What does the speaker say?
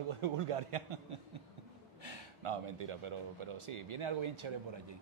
Algo de Bulgaria. No, mentira, pero sí, viene algo bien chévere por allí.